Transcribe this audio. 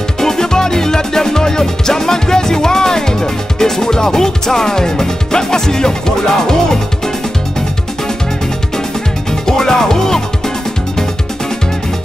Move your body, let them know you jam and crazy wine. It's hula hoop time. Let me see you hula hoop. Hula hoop.